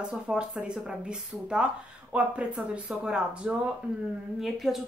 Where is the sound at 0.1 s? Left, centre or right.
Centre.